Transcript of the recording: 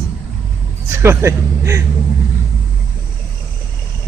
すごい。